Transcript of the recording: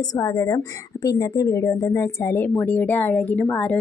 സ്വാഗതം. അപ്പോൾ ഇന്നത്തെ വീഡിയോ എന്തെന്ന് വെച്ചാൽ മുടിയുടെ അഴകിനും ആരോഗ്യ.